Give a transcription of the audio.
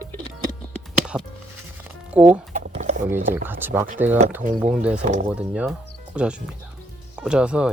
닫고 여기 이제 같이 막대가 동봉돼서 오거든요. 꽂아줍니다. 꽂아서.